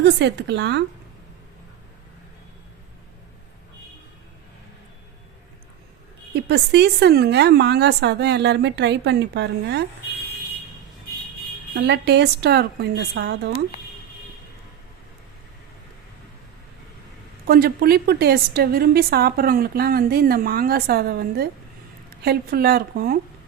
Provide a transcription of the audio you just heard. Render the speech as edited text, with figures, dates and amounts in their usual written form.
சேர்த்துக்கலாம். இப்போ சீசனுங்க மாங்காய் சாதம் எல்லாருமே ட்ரை பண்ணி பாருங்கள். நல்லா டேஸ்ட்டாக இருக்கும் இந்த சாதம். கொஞ்சம் புளிப்பு டேஸ்ட்டை விரும்பி சாப்பிட்றவங்களுக்குலாம் வந்து இந்த மாங்காய் சாதம் வந்து ஹெல்ப்ஃபுல்லாக இருக்கும்.